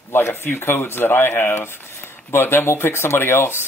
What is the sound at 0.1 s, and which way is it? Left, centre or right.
Speech, left.